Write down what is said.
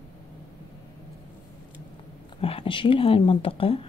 راح أشيل هاي المنطقة.